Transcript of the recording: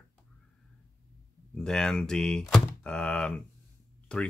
Then the three